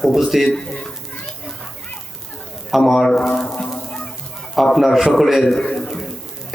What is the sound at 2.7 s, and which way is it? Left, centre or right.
Speech, centre.